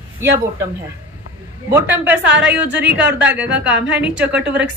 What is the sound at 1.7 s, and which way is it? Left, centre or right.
Speech, centre.